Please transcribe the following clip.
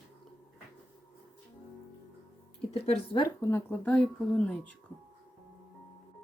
І тепер зверху накладаю полуничку.